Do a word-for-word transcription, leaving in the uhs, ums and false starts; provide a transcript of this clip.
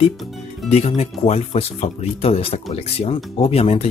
Tip, díganme cuál fue su favorito de esta colección. Obviamente.